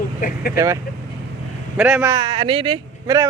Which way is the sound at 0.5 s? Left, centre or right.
Centre.